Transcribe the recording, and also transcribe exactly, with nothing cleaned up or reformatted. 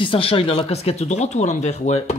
Si Sacha, il a la casquette droite ou à l'envers? Ouais.